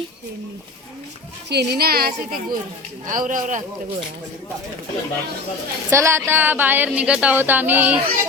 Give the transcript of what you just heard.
शेणी ना असे ते गोर आवर आवर लागतं गोरा. चला, आता बाहेर निघत आहोत आम्ही.